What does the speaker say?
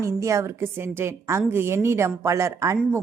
இந்தியாவிற்கு சென்றேன். அங்கு என்னிடம் பலர் அன்பும்.